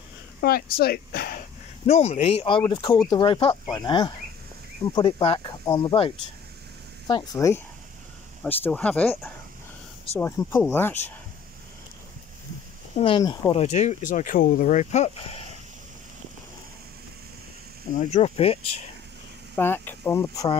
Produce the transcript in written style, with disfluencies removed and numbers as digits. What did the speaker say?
Right, so normally I would have coiled the rope up by now and put it back on the boat. Thankfully, I still have it, so I can pull that. And then what I do is I coil the rope up and I drop it back on the prow.